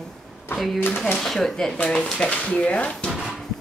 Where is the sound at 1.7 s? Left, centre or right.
Left.